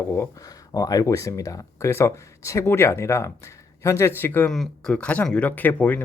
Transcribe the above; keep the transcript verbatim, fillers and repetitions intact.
어, 알고 있습니다. 그래서 채굴이 아니라 현재 지금 그 가장 유력해 보이는